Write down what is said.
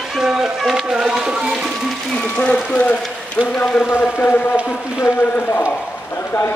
Hij zit op de eerste positie, gevolgd door die andere man op Master Tito de Vaal.